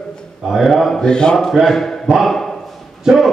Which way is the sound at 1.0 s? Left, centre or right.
Centre.